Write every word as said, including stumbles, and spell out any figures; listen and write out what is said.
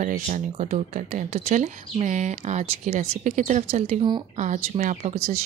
परेशानी को दूर करते हैं। तो चलें, मैं आज की रेसिपी की तरफ चलती हूँ। आज मैं आप लोगों से।